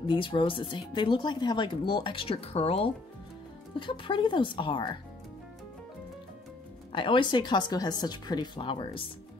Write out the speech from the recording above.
These roses, they look like they have like a little extra curl. Look how pretty those are. I always say Costco has such pretty flowers.